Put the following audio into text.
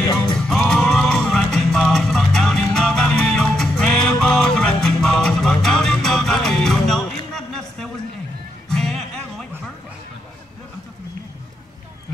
Oh, the rattling bars about down in the valley, oh. Rare bars, the rattling bars about down in the valley, oh. Now in that nest there was an egg. Rare egg, white bird. I thought there was an egg.